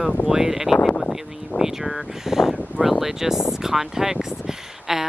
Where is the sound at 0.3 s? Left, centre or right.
Centre.